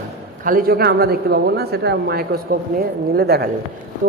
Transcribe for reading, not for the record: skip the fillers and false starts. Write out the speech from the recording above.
খালি চোখে আমরা দেখতে পাবো না, সেটা মাইক্রোস্কোপ নিয়ে নিলে দেখা যাবে। তো।